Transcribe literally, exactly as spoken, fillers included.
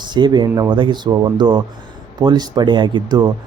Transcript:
ಸೇವೆಯನ್ನು ಒದಗಿಸುವ ಒಂದು ಪೊಲೀಸ್ ಪಡೆಯಾಗಿದ್ದು.